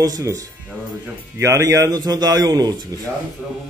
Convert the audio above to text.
Yoğunsunuz. Evet hocam. Yarından sonra daha yoğun olursunuz. Yarın sıra bu.